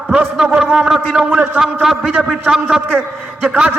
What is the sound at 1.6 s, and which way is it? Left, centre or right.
Speech, centre.